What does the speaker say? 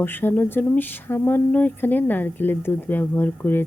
বসানোর জন্য আমি সামান্য এখানে নারকেলের দুধ ব্যবহার করেছি।